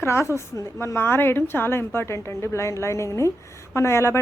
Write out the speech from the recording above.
Cross వస్తుంది. మనం ఆరేయడం చాలా ఇంపార్టెంట్ అండి. బ్లైండ్ లైనింగ్ని మనం ఎలా.